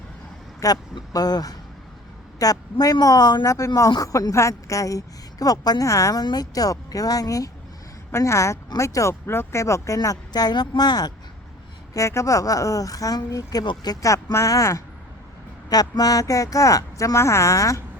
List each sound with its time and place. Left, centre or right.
0.6 s a woman's voice: left
1.1 s a woman's voice: left
3.4 s a woman's voice: left
6.2 s a woman's voice: left
11.9 s a woman's voice: left
15.7 s a woman's voice: left